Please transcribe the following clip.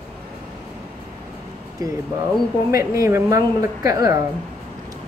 Okey, bau pomade ni memang melekat lah.